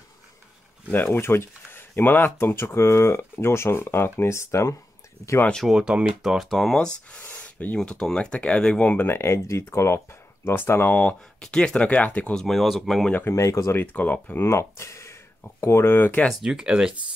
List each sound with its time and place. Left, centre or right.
0.9 s speech: left
5.7 s speech: centre
7.3 s a sound: centre
7.8 s speech: centre; by 11.0 s left
11.0 s speech: centre
12.4 s speech: centre
13.3 s speech: left
13.7 s speech: left
14.4 s speech: left
16.3 s speech: centre